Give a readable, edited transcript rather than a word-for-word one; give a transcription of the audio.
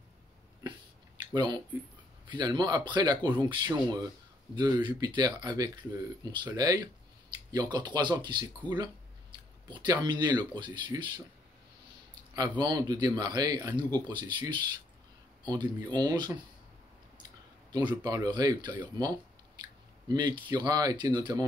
Voilà, finalement, après la conjonction de Jupiter avec mon Soleil, il y a encore 3 ans qui s'écoulent pour terminer le processus, avant de démarrer un nouveau processus en 2011, dont je parlerai ultérieurement, mais qui aura été notamment